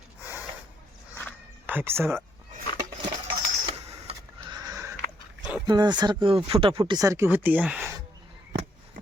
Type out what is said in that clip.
Pipe सगळा सारखं फुटाफुटीसारखी होती.